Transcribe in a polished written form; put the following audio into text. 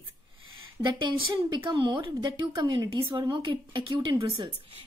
The tension became more with the two communities were more acute in Brussels.